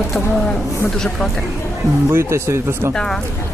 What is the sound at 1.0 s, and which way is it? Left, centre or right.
Speech, centre.